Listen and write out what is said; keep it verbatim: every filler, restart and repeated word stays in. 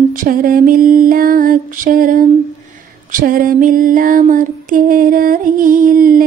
ക്ഷരമില്ല അക്ഷരം ക്ഷരമില്ല മർത്യരറിയില്ല.